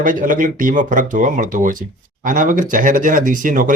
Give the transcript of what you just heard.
અલગ અલગ ટીમમાં ફરક જોવા મળતો હોય છે. આના વગર જાહેર રજાના દિવસે નોકરી.